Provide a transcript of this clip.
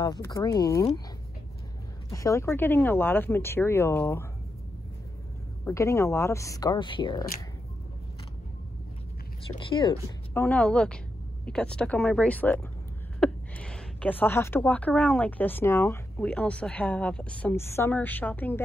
Green. I feel like we're getting a lot of material. We're getting a lot of scarf here. Those are cute. Oh no, look, it got stuck on my bracelet. Guess I'll have to walk around like this now. We also have some summer shopping bags.